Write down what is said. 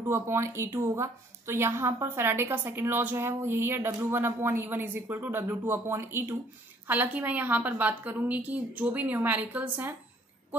Upon E2 होगा। तो यहाँ पर फैराडे का सेकंड लॉ जो है वो यही है, W1 upon E1 is equal to W2 upon E2। हालांकि मैं यहाँ पर बात करूंगी कि जो भी न्यूमेरिकल्स हैं।